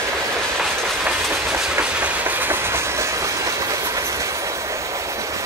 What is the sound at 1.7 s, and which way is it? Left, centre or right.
Train, centre.